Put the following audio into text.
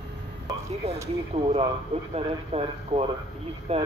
17 óra 51 perckor 10 perc.